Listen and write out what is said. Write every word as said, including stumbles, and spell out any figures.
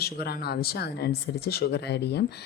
ഷുഗറാണോ ആവശ്യം അതിനനുസരിച്ച് sugar add ചെയ്യാം.